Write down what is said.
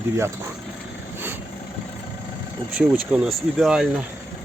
Дев'ятку. Обшивочка у нас ідеальна.